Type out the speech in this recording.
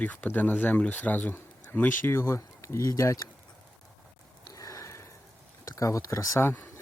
Горіх впаде на землю, сразу миші його їдять. Така от краса.